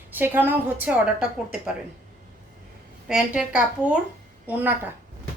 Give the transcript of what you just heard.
সেখানেও হচ্ছে অর্ডারটা করতে পারবেন। প্যান্টের কাপড়, ওড়নাটা।